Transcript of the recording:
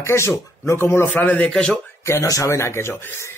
Queso, no como los flanes de queso que no saben a queso.